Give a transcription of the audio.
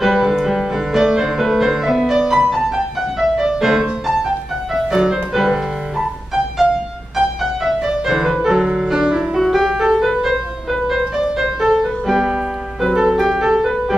(no speech)